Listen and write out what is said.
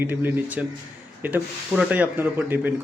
Negatively নিচ্ছেন, এটা পুরোটাই আপনার উপর ডিপেন্ড।